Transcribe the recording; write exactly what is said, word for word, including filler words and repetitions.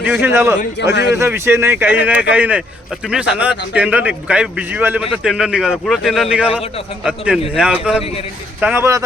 अधिवेशन झालं, अधिवेशनाचा विषय नाही, काही नाही, काही नाही. तुम्ही सांगा, टेंडर काही बीजेपीवाले म्हणतात टेंडर निघालं. कुठं टेंडर निघालं? अत्यंत ह्या आता सांगा बरं आता.